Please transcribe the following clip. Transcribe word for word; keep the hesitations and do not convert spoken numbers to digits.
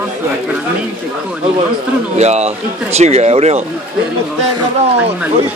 Naturalmente con il vostro nome. Ya, cinque euro. Per il vostro animale.